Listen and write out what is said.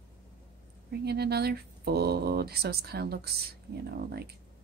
Bring in another fold so it kind of looks, you know, like